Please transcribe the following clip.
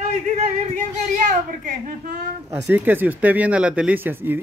Hoy sí está bien feriado porque... Ajá. Así que si usted viene a Las Delicias y